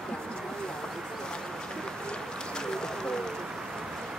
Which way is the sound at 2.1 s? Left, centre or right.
Left.